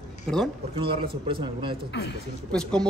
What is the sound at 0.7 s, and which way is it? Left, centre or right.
Speech, centre.